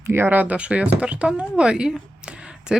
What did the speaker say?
Я рада, що я стартанула, і цей